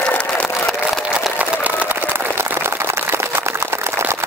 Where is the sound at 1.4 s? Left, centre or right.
Right.